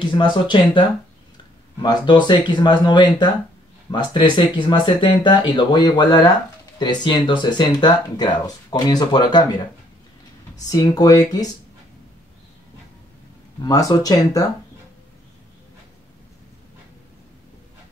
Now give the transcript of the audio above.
Más 80 más 2x más 90 más 3x más 70 y lo voy a igualar a 360 grados. Comienzo por acá, mira. 5x más 80.